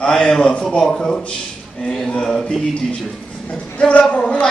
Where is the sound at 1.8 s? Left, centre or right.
Centre.